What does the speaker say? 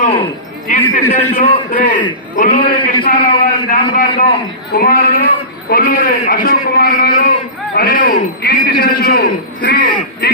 కీర్తిశేషులు శ్రీ కొల్లూరి కృష్ణారావు గారి జ్ఞాపకార్థం కుమారులు కొల్లూరి అశోక్ కుమార్ గారు మరియు కీర్తిశేషులు శ్రీ.